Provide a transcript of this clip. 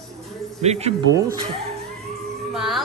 Meio de bolsa.